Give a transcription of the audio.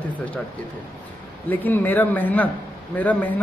से स्टार्ट किए थे। लेकिन मेरा मेहनत।